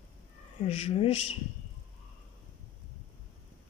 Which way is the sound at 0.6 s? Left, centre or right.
Left.